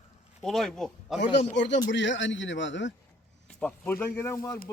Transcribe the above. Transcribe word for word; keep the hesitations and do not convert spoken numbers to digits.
Olay bu. Oradan oradan buraya aynı yine var değil mi? Bak buradan gelen var.